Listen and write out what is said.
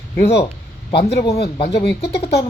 그래서 만들어 보면 만져보니 끄떡끄떡하는.